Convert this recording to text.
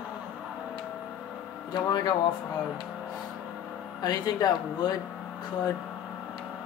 You don't want to go off-road. Anything that would, could.